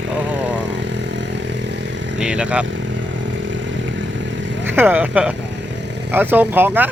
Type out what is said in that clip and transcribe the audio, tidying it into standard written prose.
โอ้ นี่แหละครับ เอาส่งของนะ